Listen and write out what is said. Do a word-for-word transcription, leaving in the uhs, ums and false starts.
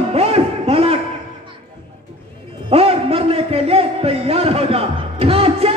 बालक, और मरने के लिए तैयार हो जा। अच्छा।